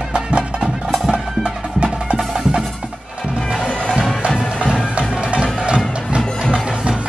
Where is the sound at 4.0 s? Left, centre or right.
Centre.